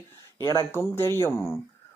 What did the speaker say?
எனக்கும் தெரியும்.